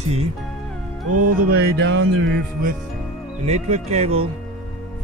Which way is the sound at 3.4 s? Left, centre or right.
Right.